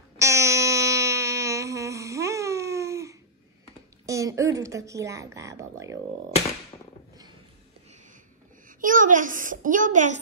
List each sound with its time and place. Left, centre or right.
0.2 s humming: centre
4.0 s speech: centre
8.6 s a child's voice: right